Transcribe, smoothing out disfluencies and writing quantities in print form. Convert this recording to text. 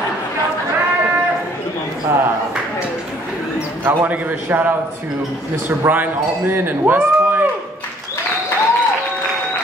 I want to give a shout out to Mr. Brian Altman and West Point.